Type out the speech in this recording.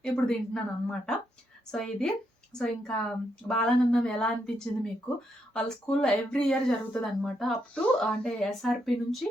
ఇప్పుడు తింటున్నాను అనమాట. సో ఇది. సో ఇంకా బాలానందం ఎలా అనిపించింది మీకు? వాళ్ళ స్కూల్లో ఎవ్రీ ఇయర్ జరుగుతుంది అనమాట. అప్ టు అంటే ఎస్ఆర్పి నుంచి.